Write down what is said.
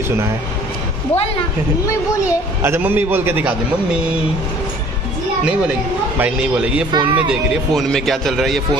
सुना है। बोलना मम्मी बोलिए। अच्छा मम्मी बोल के दिखा दे। मम्मी नहीं बोलेगी भाई, नहीं बोलेगी। ये फ़ोन में देख रही है, फ़ोन में क्या चल रहा है, ये फ़ोन।